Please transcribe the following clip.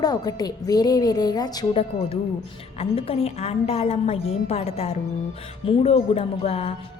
ఒకటే, వేరే వేరేగా చూడకూడదు. అందుకని ఆండాళమ్మ ఏం పాడతారు? మూడో గుణముగా.